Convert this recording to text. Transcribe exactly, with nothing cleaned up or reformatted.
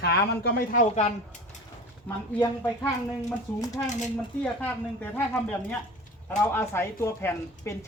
ขามันก็ไม่เท่ากัน มันเอียงไปข้างหนึ่งมันสูงข้างหนึ่งมันเตี้ยข้างหนึ่งแต่ถ้าทำแบบเนี้ยเราอาศัยตัวแผ่นเป็น